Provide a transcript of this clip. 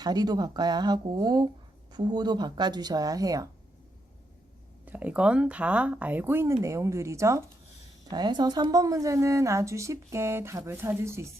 자리도 바꿔야 하고 부호도 바꿔주셔야 해요. 자, 이건 다 알고 있는 내용들이죠. 자, 해서 3번 문제는 아주 쉽게 답을 찾을 수 있습니다.